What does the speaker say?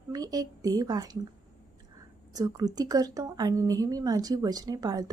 मी एक देव आहे जो कृती करतो आणि नेहमी माझी वचने पाळतो.